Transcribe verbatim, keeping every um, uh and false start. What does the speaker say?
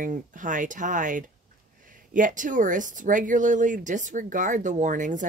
High tide. Yet tourists regularly disregard the warnings.